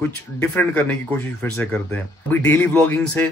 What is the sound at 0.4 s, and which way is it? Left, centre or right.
A man's voice, centre.